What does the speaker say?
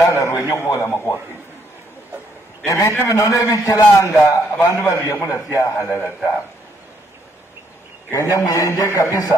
Lwenya khubola makhuwa kenu. Ebindu bino nebichilanga abandu Baluhya khulatsia halala tawe. Kenya muyenje kabisa.